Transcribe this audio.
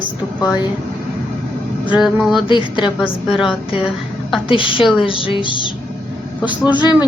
Наступає. Вже молодих треба збирати, а ти ще лежиш. Послужи мені.